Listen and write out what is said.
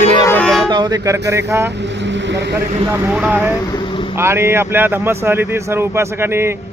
आपण बघत आहोत हे कर्करेखा, कर्करेखेचा बोर्ड आहे आणि आपल्या धम्मसहलीतील सर्व उपासकांनी.